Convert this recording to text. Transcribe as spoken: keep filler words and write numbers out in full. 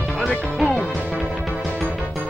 Sonic Boom!